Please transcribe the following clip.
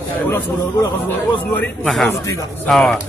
Wala su, wala su, wala su wari. Aha. Wala su tiga. Awa.